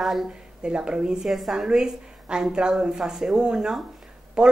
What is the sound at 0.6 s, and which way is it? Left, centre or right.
Speech, centre.